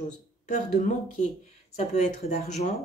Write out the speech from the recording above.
Peur de manquer. Ça peut être d'argent.